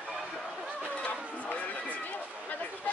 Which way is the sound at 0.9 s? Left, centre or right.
Left.